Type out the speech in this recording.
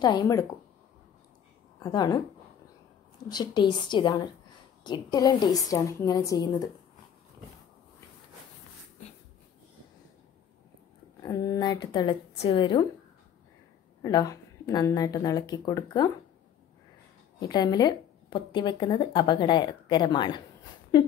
Time എടുക്കും, അതാണ്. പക്ഷെ ടേസ്റ്റ് ഇതാണ്, കിടിലൻ ടേസ്റ്റാണ് ഇങ്ങനെ ചെയ്യുന്നത്. നന്നായിട്ട് തിളച്ച് വരും കേട്ടോ. നന്നായിട്ടൊന്ന് ഇളക്കി കൊടുക്കുക. ഈ ടൈമിൽ പൊത്തി വെക്കുന്നത് അപകടകരമാണ്.